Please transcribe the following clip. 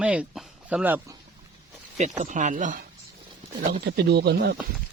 เมฆสำหรับ เป็ดกับห่านแล้ว แต่เราก็จะไปดูกันว่า